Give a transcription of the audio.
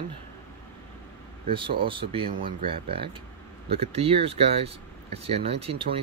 This will also be in one grab bag. Look at the years, guys. I see a 1920.